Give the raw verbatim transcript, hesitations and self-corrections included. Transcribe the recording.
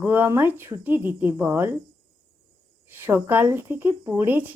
আমায় ছুটি দিতে বল, সকাল থেকে পড়েছি।